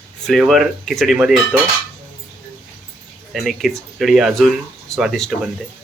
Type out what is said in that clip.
Flavour खिचडीमध्ये येतो, त्याने खिचडी अजून स्वादिष्ट बनते.